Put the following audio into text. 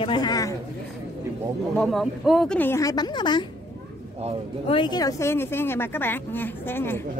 Ba ha. Bộ một. Ô, cái này hai bánh hả ba? Ôi, cái đồ xe này mà các bạn nè, xe nè.